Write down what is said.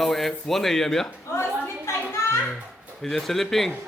1 a.m.이야? Oh, sleep time na. 이제 sleeping.